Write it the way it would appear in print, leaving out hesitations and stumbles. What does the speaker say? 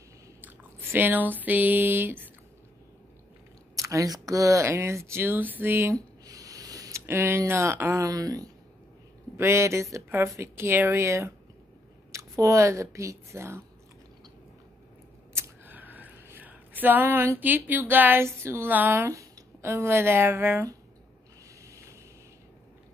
Fennel seeds. It's good and it's juicy. And the bread is the perfect carrier for the pizza. So I don't want to keep you guys too long or whatever.